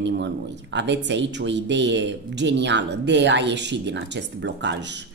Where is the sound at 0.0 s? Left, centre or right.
Right.